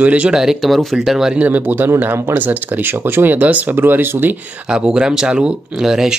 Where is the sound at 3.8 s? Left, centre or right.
Right.